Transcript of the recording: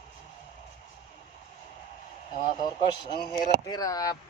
Mga ka-workers, ang hirap-hirap.